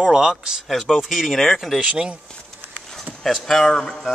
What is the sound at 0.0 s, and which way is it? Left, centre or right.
Speech, centre.